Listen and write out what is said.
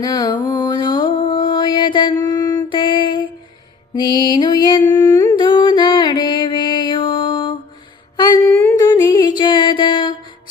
ನೋಯದಂತೆ ನೀನು ಎಂದು ನಡೆವೆಯೋ ಅಂದು ನಿಜದ.